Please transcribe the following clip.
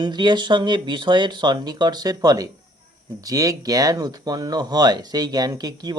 ইন্দ্রিয়ের সঙ্গে বিষয়ের সন্নিকর্ষের ফলে যে জ্ঞান উৎপন্ন হয় সেই জ্ঞানকে কি?